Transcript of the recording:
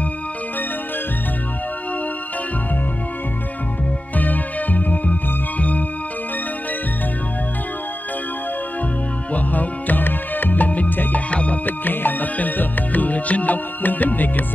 Well, hold on, let me tell you how I began up in the hood, you know, when them niggas.